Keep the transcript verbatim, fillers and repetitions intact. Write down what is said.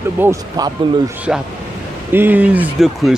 The most popular shop is the Christmas.